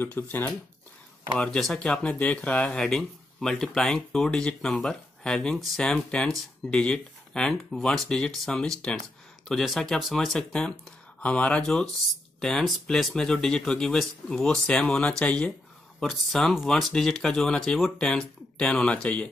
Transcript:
YouTube channel. और जैसा कि आपने देख रहा है heading multiplying two digit number having same tens digit and ones digit sum is tens। तो जैसा कि आप समझ सकते हैं हमारा जो टेंस प्लेस में जो डिजिट होगी वो सेम होना चाहिए और सम वंस डिजिट का जो होना चाहिए वो 10 होना चाहिए।